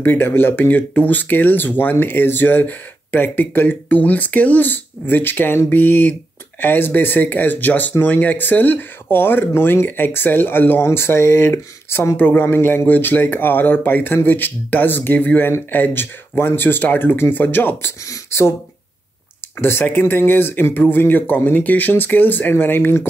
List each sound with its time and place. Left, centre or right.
0.0 s speech: left
12.2 s speech: left
18.0 s speech: left
19.6 s speech: left